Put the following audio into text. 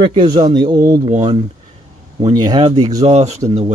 Trick is on the old one, when you have the exhaust in the way,